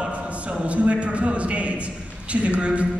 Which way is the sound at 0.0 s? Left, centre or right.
Right.